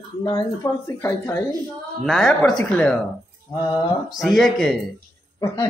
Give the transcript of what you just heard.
Nine पर सिखाई थी। नया पर सीखले हो? हाँ। सीए के।